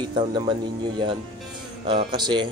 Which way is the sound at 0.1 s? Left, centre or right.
Centre.